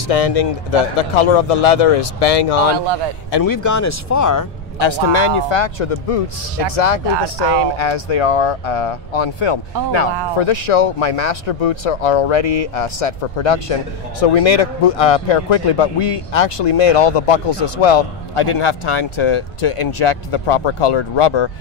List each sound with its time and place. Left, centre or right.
0.1 s speech: left
3.3 s speech: left
4.7 s speech: left
7.7 s speech: left